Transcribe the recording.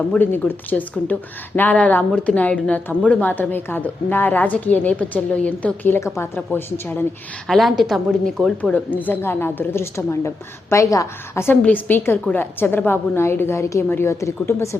తమ్ముడిని గుర్తు చేసుకుంటూ, నారా రామ్మూర్తి నాయుడు నా తమ్ముడు మాత్రమే కాదు, నా రాజకీయ నేపథ్యంలో ఎంతో కీలక పాత్ర పోషించాడని, అలాంటి తమ్ముడిని కోల్పోవడం నిజంగా నా దురదృష్టం అండం. పైగా అసెంబ్లీ స్పీకర్ కూడా చంద్రబాబు నాయుడు గారికి మరియు అతని కుటుంబ.